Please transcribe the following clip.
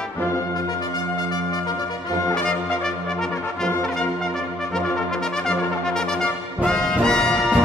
(no speech)